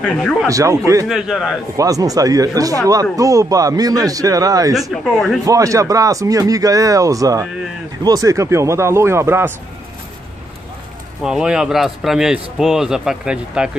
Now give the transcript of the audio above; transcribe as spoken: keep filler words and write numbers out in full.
Juatuba, Já o quê? Minas Gerais. Quase não saía. Juatuba, Minas Gerais. Gente boa, gente Forte abraço, minha amiga Elza. E você, campeão, manda um alô e um abraço. Um alô e um abraço para minha esposa, para acreditar que